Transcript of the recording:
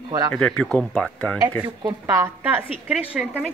Ed è più compatta anche. È più compatta, sì, cresce lentamente.